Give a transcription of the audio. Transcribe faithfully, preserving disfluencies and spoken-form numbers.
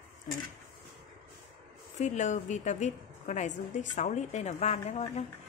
Đấy. Filler Vitavit, con này dung tích sáu lít, đây là van nhé các bác nhé.